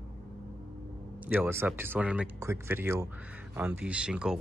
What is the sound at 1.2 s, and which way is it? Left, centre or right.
A man's voice, centre.